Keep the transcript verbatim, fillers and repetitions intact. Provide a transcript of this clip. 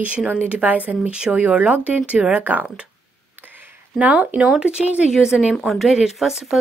On your device and make sure you are logged into your account. Now, in order to change the username on Reddit, first of all,